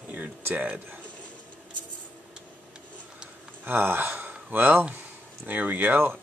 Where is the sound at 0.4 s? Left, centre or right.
Right.